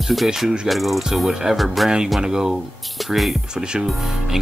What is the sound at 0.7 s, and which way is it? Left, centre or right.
Speech, centre.